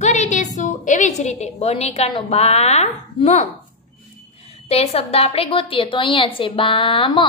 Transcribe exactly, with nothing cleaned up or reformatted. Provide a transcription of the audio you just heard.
કરી દેશું. એવી જ રીતે બનેકાનો બા મ, તે શબ્દ આપણે ગોતીએ તો અહીંયા છે બામ.